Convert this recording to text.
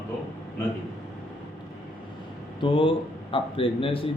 નથી. તો આ પ્રેગ્નન્સી.